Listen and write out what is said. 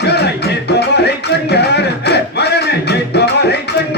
ஏய்ப்பவரை சங்கர் மகனை ஏய்ப்பவரை.